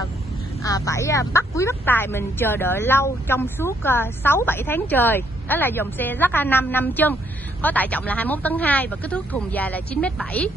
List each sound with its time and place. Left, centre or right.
0.7 s speech: centre